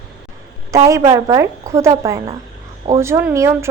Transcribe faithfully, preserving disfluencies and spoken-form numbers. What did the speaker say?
তাই বারবার ক্ষুধা পায় না, ওজন নিয়ন্ত্রণ।